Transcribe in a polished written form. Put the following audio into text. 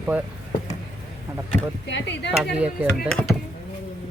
അടപ്പ് തവിയൊക്കെ ഉണ്ട്.